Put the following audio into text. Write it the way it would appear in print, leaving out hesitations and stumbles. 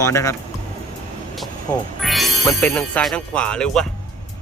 นะครับ โอ้โห มันเป็นทางซ้ายทางขวาเลยวะ